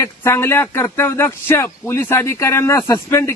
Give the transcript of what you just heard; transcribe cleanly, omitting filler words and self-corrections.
एक चांगल्या कर्तव्यदक्ष पोलीस अधिकाऱ्यांना सस्पेंड.